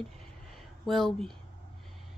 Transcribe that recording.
Welby.